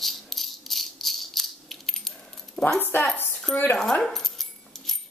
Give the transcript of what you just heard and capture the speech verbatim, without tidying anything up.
Once that's screwed on,